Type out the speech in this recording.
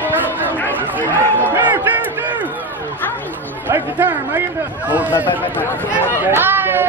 2, 2, 2. Make the turn, make it. Back, back, back, back.